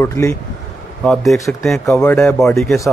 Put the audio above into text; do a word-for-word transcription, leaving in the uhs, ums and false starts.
Totally आप देख सकते हैं कवर्ड है बॉडी के साथ।